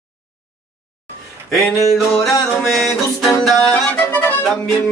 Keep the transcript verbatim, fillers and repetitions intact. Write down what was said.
En el Dorado me gusta andar, también.